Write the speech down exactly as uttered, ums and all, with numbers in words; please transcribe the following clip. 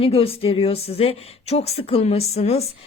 Gösteriyor size. Çok sıkılmışsınız.